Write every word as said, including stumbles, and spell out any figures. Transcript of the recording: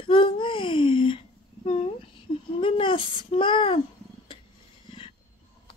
Thương quá à. Ừ. Luna smile.